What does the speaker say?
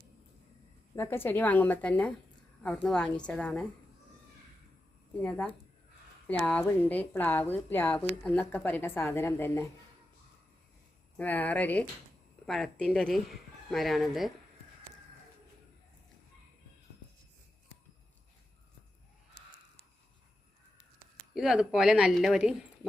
ഇതൊക്കെ ചെടി വാങ്ങുമ്പോൾ തന്നെ അവിടുന്ന് വാങ്ങിച്ചതാണ്. പിന്നെ അതാ പ്ലാവുണ്ട്, പ്ലാവ് പ്ലാവ് എന്നൊക്കെ പറയുന്ന സാധനം തന്നെ. വേറൊരു പഴത്തിന്റെ ഒരു മരമാണിത്. ഇതും അതുപോലെ നല്ലൊരു.